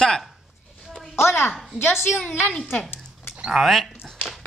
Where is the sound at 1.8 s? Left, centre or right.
Left.